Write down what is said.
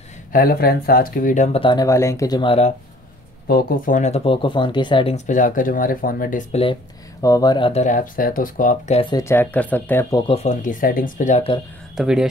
Hello friends, आज की video हम बताने वाले हैं कि जो हमारा पोको फ़ोन है तो पोको फ़ोन की सेटिंग्स पे जाकर जो हमारे फ़ोन में display over other apps है तो उसको आप कैसे चेक कर सकते हैं पोको फ़ोन की सेटिंग्स पे जाकर। तो वीडियो।